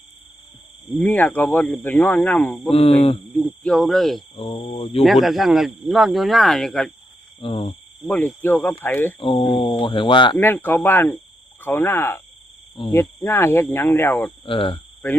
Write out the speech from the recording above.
เมียก็บ่ได้ไปนอนนำ บ่ได้ไปยุ่งเกี่ยวเลย โอ้ อยู่ แม้กระทั่งนอนอยู่นานี่ก็ เออ บ่ได้เกี่ยวกับไผ โอ้ เห็นว่า แม่นเข้าบ้านเข้านา เฮ็ดนาเฮ็ดหยังแล้ว เออ ไปน